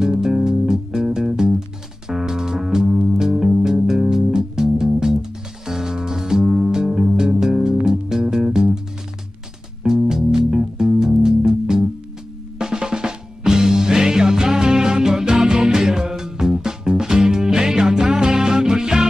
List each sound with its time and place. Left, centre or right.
0.0 s music: right
9.8 s music: centre